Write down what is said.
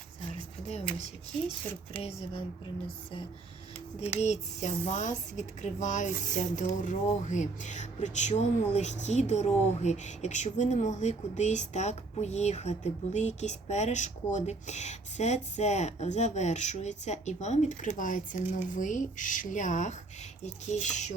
Зараз подивимось, які сюрпризи вам принесе. Дивіться, у вас відкриваються дороги, причому легкі дороги. Якщо ви не могли кудись так поїхати, були якісь перешкоди, все це завершується і вам відкривається новий шлях, який що.